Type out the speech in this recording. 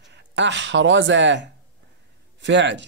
أحرز فعل.